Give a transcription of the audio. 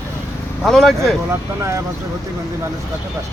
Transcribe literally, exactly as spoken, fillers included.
ভালো লাগছে। গোলাপ তো না, এবছর প্রতিবন্ধী মানুষ কত কষ্ট।